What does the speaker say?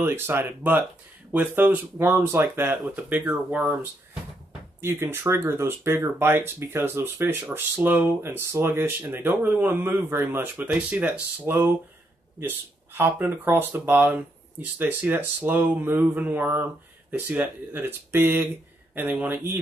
Excited. But with those worms like that, with the bigger worms, you can trigger those bigger bites because those fish are slow and sluggish and they don't really want to move very much, but they see that slow, just hopping across the bottom. They see that slow moving worm. They see that it's big and they want to eat.